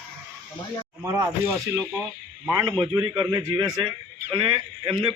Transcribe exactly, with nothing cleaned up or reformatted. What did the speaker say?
અમારા આદિવાસી લોકો માંડ મજૂરી કરીને જીવે છે અને એમને.